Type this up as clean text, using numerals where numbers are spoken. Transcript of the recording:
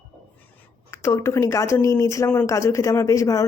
তো একটুখানি গাজর নিয়ে নিয়েছিলাম, কারণ গাজর খেতে আমার বেশ ভালো।